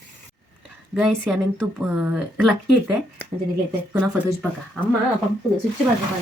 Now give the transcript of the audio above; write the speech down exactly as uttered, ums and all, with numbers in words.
Guys, ಯಾನೆಂತು lucky ಐತೆ ಅಂಚನೆ ಐತೆ ಕುನಾಫ ತೋಜ್ಪಾಕ. ಅಮ್ಮ ಪಂಪ್ ಸ್ವಿಚ್.